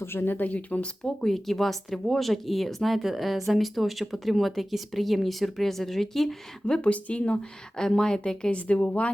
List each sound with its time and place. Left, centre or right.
0.0 s speech: left
0.5 s speech: left
1.0 s speech: centre
6.7 s speech: left
7.8 s a woman's voice: centre
8.5 s speech: left